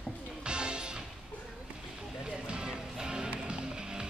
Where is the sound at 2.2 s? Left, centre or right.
Right.